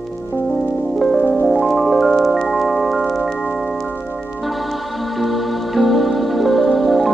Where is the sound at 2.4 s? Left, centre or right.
Centre.